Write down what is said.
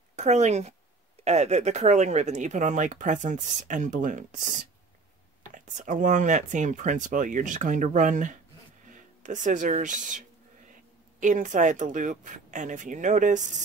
Curling, the curling ribbon that you put on like presents and balloons. It's along that same principle. You're just going to run the scissors inside the loop, and if you notice,